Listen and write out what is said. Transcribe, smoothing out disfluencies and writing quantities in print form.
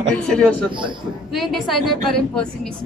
Seryoso. So yung designer pa rin po si Miss.